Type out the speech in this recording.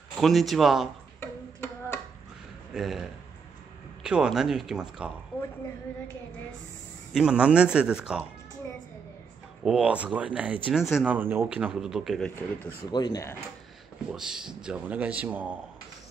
こんにちは。こんにちは。今日は何を弾きますか？大きな古時計です。今何年生ですか？ 1年生です。おお、すごいね。1年生なのに大きな古時計が弾けるってすごいね。よし、じゃあお願いします。